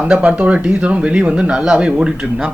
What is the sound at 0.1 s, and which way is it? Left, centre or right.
Speech, right.